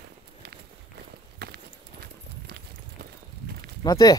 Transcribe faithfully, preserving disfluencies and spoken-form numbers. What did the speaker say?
待て。